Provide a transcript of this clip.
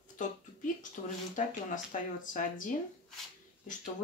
В тот тупик, что в результате он остается один, и что вы